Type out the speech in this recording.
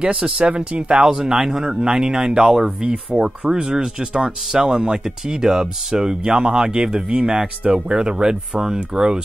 Guess the $17,999 V4 cruisers just aren't selling like the T-Dubs, so Yamaha gave the VMAX the Where the Red Fern Grows.